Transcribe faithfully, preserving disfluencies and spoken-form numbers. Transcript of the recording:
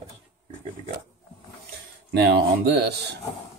You're good to go. Now on this,